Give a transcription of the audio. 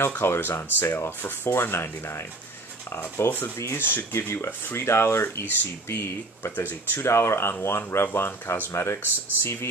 Nail colors on sale for $4.99. Both of these should give you a $3 ECB, but there's a $2 on one Revlon Cosmetics CV.